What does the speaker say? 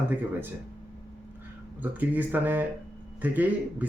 থেকে হয়েছে, অর্থাৎ কিরগিজস্তানে থেকেই।